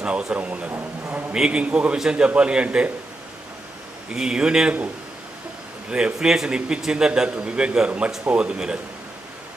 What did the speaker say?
అవసరం ఉన్నది. మీకు ఇంకొక విషయం చెప్పాలి అంటే, ఈ యూనియన్కు ఎఫిలియేషన్ ఇప్పించిందా డాక్టర్ వివేక్ గారు, మర్చిపోవద్దు మీరు అది.